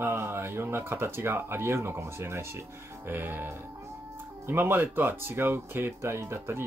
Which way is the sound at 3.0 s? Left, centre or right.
Right.